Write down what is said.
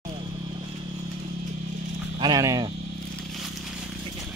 Aneh-aneh.